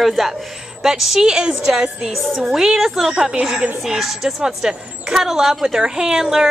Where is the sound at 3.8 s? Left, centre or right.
Centre.